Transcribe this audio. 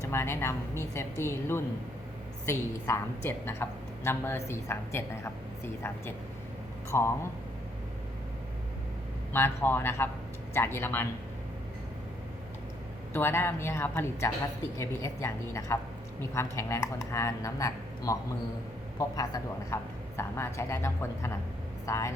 จะมาแนะนำมีด safety รุ่น 437 นะครับ number 437 นะครับ 437 ของ มาทอนะครับ จากเยอรมัน ตัวด้ามนี้นะครับผลิตจากพลาสติก ABS อย่างดีนะครับ มีความแข็งแรงทนทาน น้ำหนักเหมาะมือพกพาสะดวกนะครับ สามารถใช้ได้ทั้งคนถนัดซ้าย